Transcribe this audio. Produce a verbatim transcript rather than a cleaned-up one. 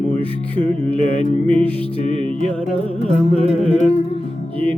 Küllenmişti yaramız.